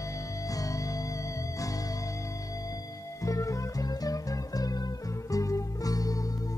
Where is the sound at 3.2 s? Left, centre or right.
Left.